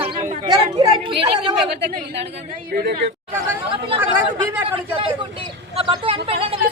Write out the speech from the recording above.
కిరాయికి. రైతు బీమా ఎక్కడ నుంచి వస్తుంది? నా భర్త చనిపోయిందంటే.